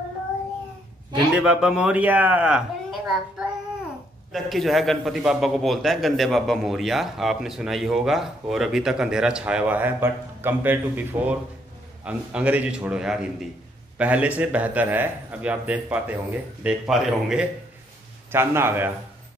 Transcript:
गंदे बाबा मोरिया। तक की जो है गणपति बाबा को बोलता है गंदे बाबा मोरिया, आपने सुना ही होगा। और अभी तक अंधेरा छाया हुआ है, but compare to before, अंग्रेजी छोड़ो यार, हिंदी पहले से बेहतर है। अभी आप देख पा रहे होंगे चांदना आ गया।